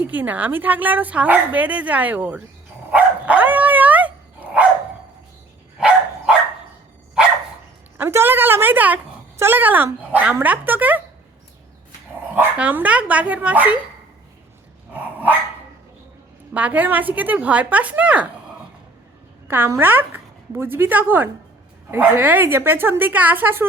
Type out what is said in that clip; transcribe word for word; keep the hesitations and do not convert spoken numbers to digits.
কি না, আমি থাকলে আরো সাহস বেড়ে যায় ওর। আয় আয় আয়, আমি চলে গেলাম, এই দেখ চলে গেলাম। কামড়াক তোকে, কামড়াক বাঘের মাসি। বাঘের মাসিকে তুই ভয় পাস না? কামড়াক, বুঝবি তখন। এই যে এই যে পেছন দিকে আসা শুরু।